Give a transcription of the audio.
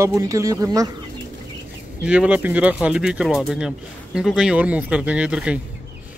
अब उनके लिए फिर ना ये वाला पिंजरा खाली भी करवा देंगे हम, इनको कहीं और मूव कर देंगे इधर कहीं।